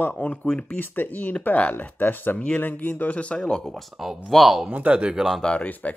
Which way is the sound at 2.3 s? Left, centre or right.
Left.